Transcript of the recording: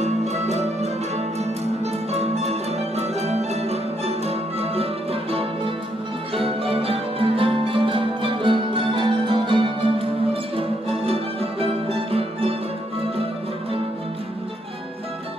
(no speech)